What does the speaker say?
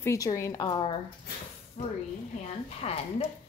Featuring our free hand-penned